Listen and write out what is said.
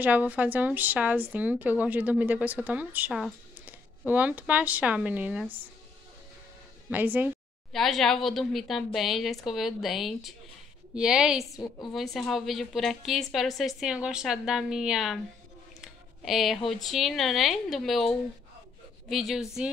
Já vou fazer um chazinho, que eu gosto de dormir depois que eu tomo chá. Eu amo tomar chá, meninas. Mas, hein? Já já eu vou dormir também, já escovei o dente. E é isso, eu vou encerrar o vídeo por aqui. Espero que vocês tenham gostado da minha rotina, né? Do meu videozinho.